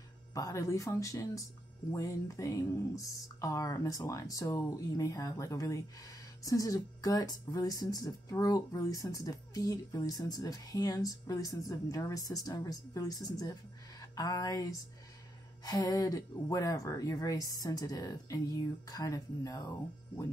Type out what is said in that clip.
Bodily functions when things are misaligned. So you may have like a really sensitive gut, really sensitive throat, really sensitive feet, really sensitive hands, really sensitive nervous system, really sensitive eyes, head, whatever. You're very sensitive and you kind of know when